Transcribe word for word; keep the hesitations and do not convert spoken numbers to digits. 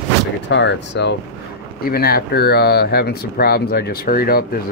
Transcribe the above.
The guitar itself. Even after uh, having some problems, I just hurried up. There's a